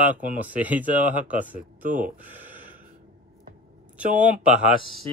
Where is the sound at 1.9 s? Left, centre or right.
Right.